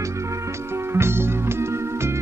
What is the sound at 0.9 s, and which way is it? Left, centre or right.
Music, right.